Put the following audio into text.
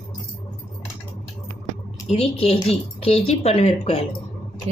ఇది కేజీ పండుమిరపకాయలు.